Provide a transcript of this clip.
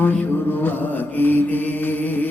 ಶುರುವಾಗಿದೆ.